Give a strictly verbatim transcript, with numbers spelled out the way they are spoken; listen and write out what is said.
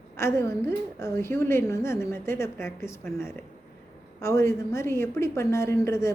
அதை வந்து Hugh line வந்து அந்த மெத்தடை ப்ராக்டிஸ் பண்ணார். அவர் இது மாதிரி எப்படி பண்ணாருன்றதை.